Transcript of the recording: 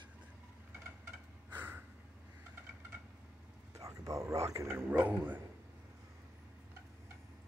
Talk about rocking and rolling.